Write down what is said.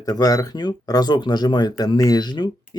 Верхню, разок нажимаєте нижню.